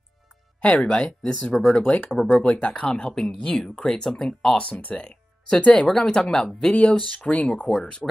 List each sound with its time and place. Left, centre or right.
0.7 s speech: left
1.5 s speech: centre
1.8 s speech: left
2.1 s speech: centre
2.4 s speech: left
2.8 s speech: centre
4.6 s speech: left
5.9 s speech: centre
6.7 s speech: left
8.0 s speech: centre